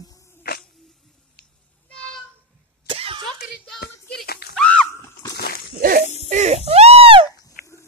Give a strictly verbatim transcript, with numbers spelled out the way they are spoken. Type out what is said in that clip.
No! I'm jumping it down. Let's get it.